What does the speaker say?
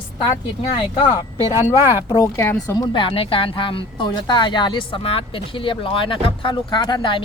สตาร์ทติดง่ายก็เป็นอันว่าโปรแกรมสมบูรณ์แบบในการทำ Toyota Yaris Smart เป็นที่เรียบร้อยนะครับ ถ้าลูกค้าท่านใด